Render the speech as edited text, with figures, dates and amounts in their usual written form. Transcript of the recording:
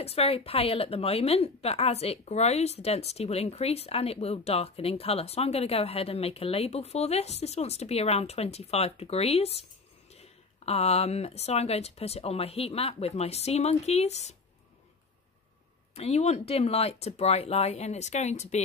It's very pale at the moment, but as it grows, the density will increase and it will darken in colour. So I'm going to go ahead and make a label for this. This wants to be around 25 degrees. So I'm going to put it on my heat mat with my Sea Monkeys. And you want dim light to bright light, and it's going to be